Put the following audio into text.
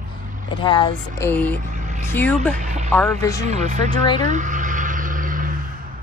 It has a Cube R-Vision refrigerator.